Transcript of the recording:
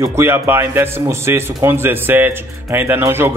E o Cuiabá em 16º com 17, ainda não jogando.